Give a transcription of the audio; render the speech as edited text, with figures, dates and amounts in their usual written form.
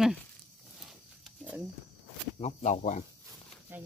Ngóc đầu các bạn.